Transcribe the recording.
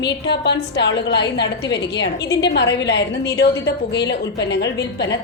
മീഠാപാൻ സ്റ്റാളുകളായി നടത്തിവരികയാണ്. ഇതിന്റെ മറവിലായിരുന്നു നിരോധിത പുകയില ഉൽപ്പന്നങ്ങൾ വിൽപ്പന.